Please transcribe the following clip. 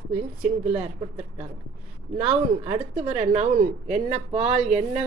Singular கொடுத்துருக்காங்க. Noun, அடுத்து வர நவுன் என்ன பால் என்ன.